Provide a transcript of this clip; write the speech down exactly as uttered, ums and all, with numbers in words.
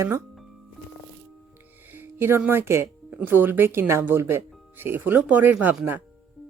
হিরণ্ময়কে বলবে কি না বলবে সে হলো পরের ভাবনা।